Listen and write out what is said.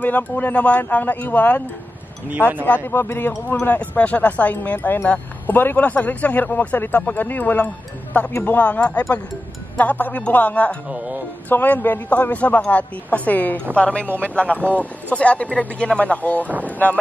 Kami lang po na naman ang naiwan. At si Iniwan na ate po, binigyan ko po muna ng special assignment. Ayun na. Hubarin ko lang saglit kasi ang hirap po magsalita pag ano yung walang takip yung bunganga. Ay, pag nakatakip yung bunganga. Oo. So ngayon, Ben, dito kami sa Makati kasi para may moment lang ako. So si ate pinagbigyan naman ako na.